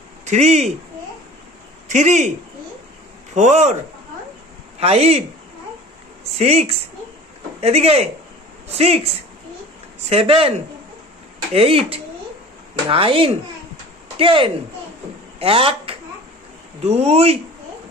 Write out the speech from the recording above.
3 3 4 5 6, এদিকে 6 7 8 9 10। 1 2।